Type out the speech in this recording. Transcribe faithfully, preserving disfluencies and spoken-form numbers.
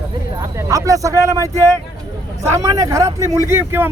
आपल्या सगळ्याला माहिती आहे, सामान्य घरातली मुलगी किंवा.